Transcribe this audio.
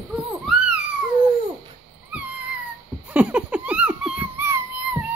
Poop.